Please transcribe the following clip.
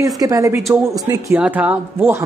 इसके पहले भी जो उसने किया था वो।